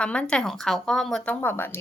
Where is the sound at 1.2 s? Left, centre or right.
Left.